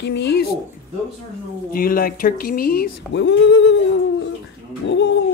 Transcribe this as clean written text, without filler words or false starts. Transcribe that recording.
Me's? Oh, those are no Do you like turkey me's? Whoa, whoa, whoa, whoa, whoa, whoa.